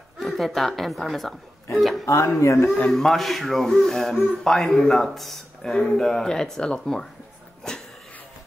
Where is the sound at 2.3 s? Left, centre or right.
Left.